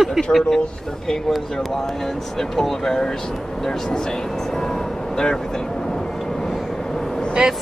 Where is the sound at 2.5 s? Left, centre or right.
Centre.